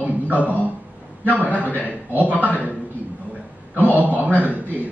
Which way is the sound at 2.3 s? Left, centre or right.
Left.